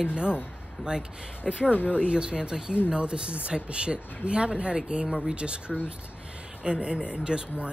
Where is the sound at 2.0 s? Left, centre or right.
Centre.